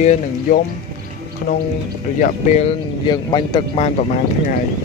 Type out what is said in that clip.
នឹងយំក្នុងរយៈពេលយើងបាញ់ទឹកបានប្រហែលថ្ងៃ។